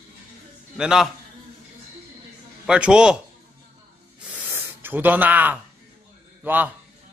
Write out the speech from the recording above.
내놔. 빨리 줘. 조던아. 놔.